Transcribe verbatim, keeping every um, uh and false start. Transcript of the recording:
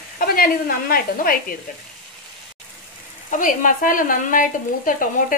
അപ്പോൾ ഞാനിത് നന്നായിട്ടൊന്ന് വഴറ്റിയെടുക്കട്ടെ. അപ്പോൾ മസാല നന്നായിട്ട് മൂത്ത ടൊമാറ്റോ.